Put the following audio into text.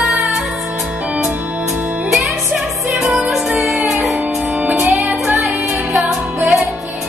Меньше всего нужны мне твои камбэки.